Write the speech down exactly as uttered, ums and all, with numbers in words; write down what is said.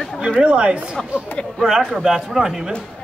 You realize we're acrobats, we're not human.